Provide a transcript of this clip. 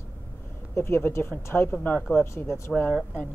If you have a different type of narcolepsy that's rare and